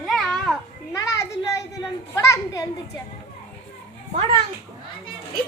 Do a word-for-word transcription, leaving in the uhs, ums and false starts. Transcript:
இல்லடா, என்னடா அதுல இதுல போடா எழுந்துச்சு. போடா.